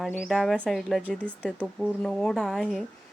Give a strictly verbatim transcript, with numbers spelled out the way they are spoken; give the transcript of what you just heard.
आणि डाव्या साईडला जे दिसते तो पूर्ण ओढा आहे.